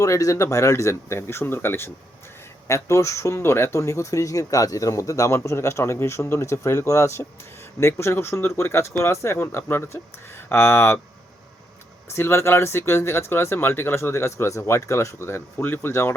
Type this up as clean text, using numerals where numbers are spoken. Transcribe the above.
এই ডিজাইনটা viral design, দেখেন কি সুন্দর কালেকশন, এত সুন্দর, এত নিখুঁত ফিনিশিং এর কাজ এটার মধ্যে। দামান পোর্শনের কাজটা অনেক বেশি সুন্দর, নিচে ফ্রেল করা আছে, নেক পোর্শন খুব সুন্দর করে কাজ করা আছে। এখন আপনার হচ্ছে সিলভার কালারের সিকোয়েন্স দিয়ে কাজ করা আছে, মাল্টি কালার সুতো দিয়ে কাজ করা আছে, হোয়াইট কালার সুতো। দেখেন ফুললি ফুল জামাটা।